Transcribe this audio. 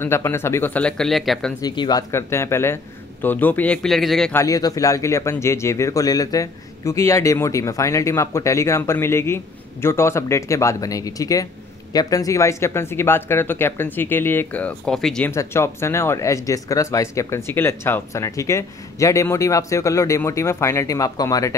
अपन ने सभी को सेलेक्ट कर लिया। कैप्टनसी की बात करते हैं पहले, तो एक प्लेयर की जगह खाली है, तो फिलहाल के लिए अपन जे जेवियर को ले लेते हैं, क्योंकि यार डेमो टीम है। फाइनल टीम आपको टेलीग्राम पर मिलेगी जो टॉस अपडेट के बाद बनेगी, ठीक है। Captaincy vice captaincy की बात करें तो कैप्टनसी के लिए एक कॉफ़ी जेम्स अच्छा ऑप्शन है और एच डिस्करस वाइस कैप्टनसी के लिए अच्छा ऑप्शन है, ठीक है। यह डेमो टीम आप सेव कर लो, डेमो टीम है। फाइनल टीम आपको हमारे